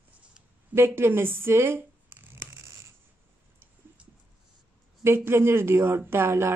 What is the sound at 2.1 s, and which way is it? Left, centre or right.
Scissors, right.